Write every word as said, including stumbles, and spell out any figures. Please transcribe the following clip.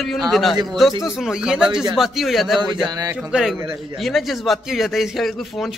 नहीं देना। दोस्तों सुनो, ये ना जज्बाती हो जाता है बहुत ज्यादा। चुप कर एक मिनट, ये ना जज्बाती हो जाता है, इसके आगे कोई फोन।